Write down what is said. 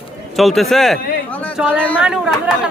চলতেছে। চলে মানে।